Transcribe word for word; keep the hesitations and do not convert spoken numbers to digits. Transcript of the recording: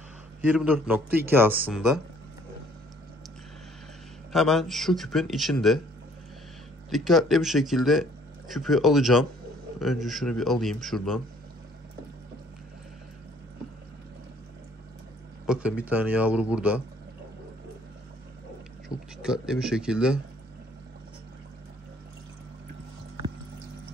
yirmi dört nokta iki aslında. Hemen şu küpün içinde dikkatli bir şekilde küpü alacağım. Önce şunu bir alayım şuradan. Bakın bir tane yavru burada. Çok dikkatli bir şekilde.